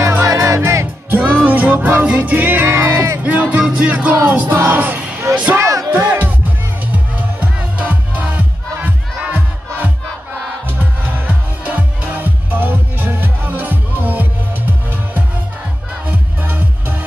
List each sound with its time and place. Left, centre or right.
0.2 s music: right
1.1 s music: right
2.7 s speech: right
3.2 s music: right
3.9 s music: right
5.6 s music: right
5.9 s music: right
10.7 s music: right
16.1 s music: right